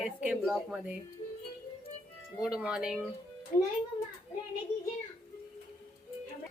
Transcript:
SK ब्लॉगमध्ये. Good morning. नहीं mamma, रहने दीजिए ना.